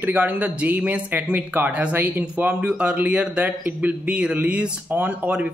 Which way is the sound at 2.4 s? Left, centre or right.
Right.